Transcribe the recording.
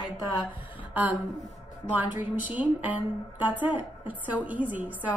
The laundry machine, and that's it. It's so easy. So.